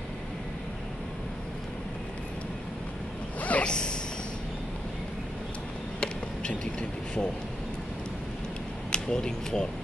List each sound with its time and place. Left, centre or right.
3.3 s zipper: left
5.9 s a sound: centre
8.9 s speech: centre